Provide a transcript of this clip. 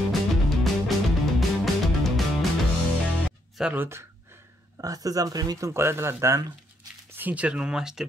Salut! Astăzi am primit un colet de la Dan. Sincer, nu mă așteptam.